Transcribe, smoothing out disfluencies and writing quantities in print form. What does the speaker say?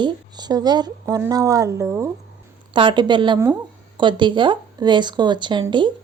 Sugar ఉన్నవాళ్ళు తాటి బెల్లము కొద్దిగా వేసుకోవచ్చండి.